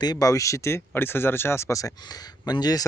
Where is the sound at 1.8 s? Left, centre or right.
Left.